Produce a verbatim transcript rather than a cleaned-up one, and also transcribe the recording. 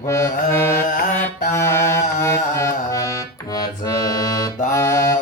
भटा मज.